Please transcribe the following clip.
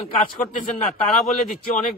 কাজ করতেছেন না, তারা বলে দিচ্ছি অনেক।